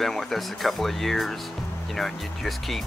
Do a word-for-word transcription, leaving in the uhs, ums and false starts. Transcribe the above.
Been with us a couple of years, you know, you just keep.